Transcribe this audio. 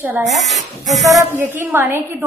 चलाया। और सर आप यकीन माने कि।